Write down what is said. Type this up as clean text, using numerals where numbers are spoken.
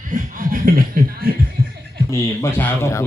มีเมื่อเช้าก็คุย